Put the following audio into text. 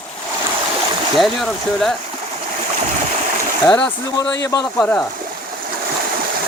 Geliyorum şöyle. Erhan, sizin orada iyi balık var ha.